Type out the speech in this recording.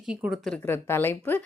கொடுத்துருக்கிற தலைப்பு.